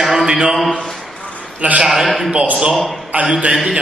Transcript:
Di non lasciare il posto agli utenti che